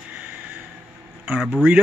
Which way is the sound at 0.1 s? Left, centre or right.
Right.